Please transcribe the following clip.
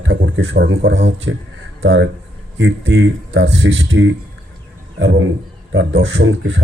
ঠাকুরকে স্মরণ করা হচ্ছে। তার কীর্তি, তার সৃষ্টি এবং তার দর্শনকে।